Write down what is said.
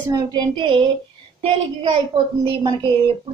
ఏమిటంటే తేలికగా అయిపోతుంది మనకి. ఎప్పుడు.